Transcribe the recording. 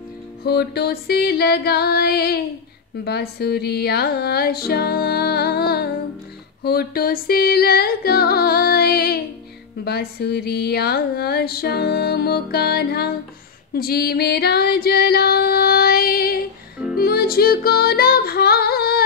होठों से लगाए बांसुरिया श्याम, होठों से लगाए बांसुरिया श्याम, कान्हा जी मेरा जलाए, मुझको न।